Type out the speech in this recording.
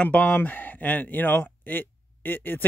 Bomb, and you know, it's